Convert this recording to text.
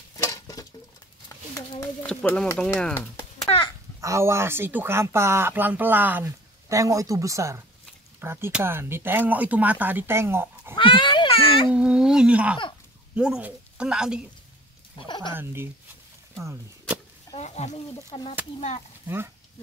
Cepatlah motongnya. Awas itu kampak, pelan-pelan. Tengok itu besar. Perhatikan, ditengok itu mata, ditengok. Mana? Ini ha. Mau kena di. Andi. Kali. Kami hidupkan mati, Mak. Hah?